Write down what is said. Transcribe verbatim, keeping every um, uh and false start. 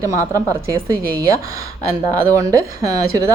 മാത്രം പർച്ചേസ് ചെയ്യുക. എന്താ അതുകൊണ്ട് ചുരിദാർ.